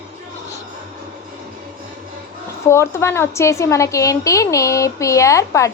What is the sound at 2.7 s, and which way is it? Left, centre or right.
A woman's voice, centre.